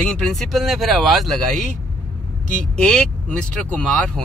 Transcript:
लेकिन प्रिंसिपल ने फिर आवाज़ लगाई कि एक मिस्टर कुमार।